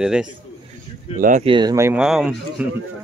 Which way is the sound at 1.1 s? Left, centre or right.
Right.